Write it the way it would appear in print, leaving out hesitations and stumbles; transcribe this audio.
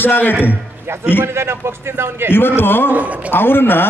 ಆಗೈತೆ. ಇವತ್ತು ಅವರನ್ನ.